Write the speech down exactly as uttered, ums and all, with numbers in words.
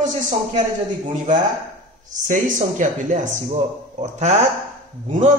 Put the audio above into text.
କୌଣସି ସଂଖ୍ୟାରେ ଯଦି ଗୁଣିବା, ସେଇ ସଂଖ୍ୟା ପିଲେ ଆସିବ, ଅର୍ଥାତ୍ ଗୁଣ।